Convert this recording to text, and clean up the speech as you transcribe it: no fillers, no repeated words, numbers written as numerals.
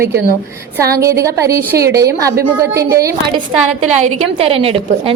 ശ്രമിക്കുന്നു. സാങ്കേതിക പരീക്ഷയുടെയും അഭിമുഖത്തിന്റെയും അടിസ്ഥാനത്തിലായിരിക്കും തെരഞ്ഞെടുപ്പ്.